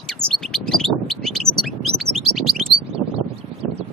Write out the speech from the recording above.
(no speech)